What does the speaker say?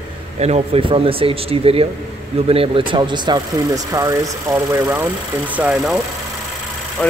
And hopefully from this HD video, you'll been able to tell just how clean this car is all the way around, inside and out.